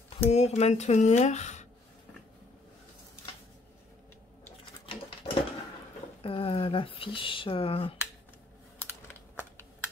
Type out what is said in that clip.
Pour maintenir la fiche.